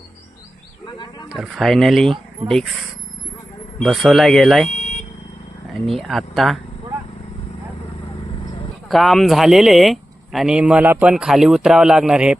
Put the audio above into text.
तर finally disk बसवला गेलाय आणि आता काम झालेले आहे आणि मला पण खाली उतरावं लागणार आहे.